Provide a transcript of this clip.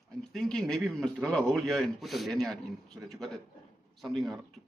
I'm thinking maybe we must drill a hole here and put a lanyard in so that you got that something to